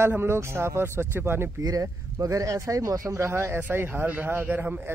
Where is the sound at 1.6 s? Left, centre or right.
Right.